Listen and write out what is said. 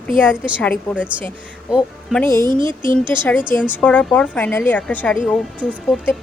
প্রিয়া আজকে শাড়ি পরেছে। ও মানে এই নিয়ে তিনটে শাড়ি চেঞ্জ করার পর ফাইনালি একটা শাড়ি ও চুজ করতে।